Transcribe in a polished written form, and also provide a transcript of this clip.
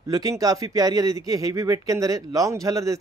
Looking काफ़ी प्यारी है। देखिए हेवी वेट के अंदर है, लॉन्ग झालर।